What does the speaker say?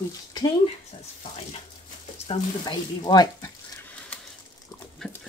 Clean, so that's fine. It's done with a baby wipe. Put